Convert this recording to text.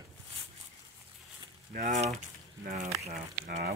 No, no, no, no.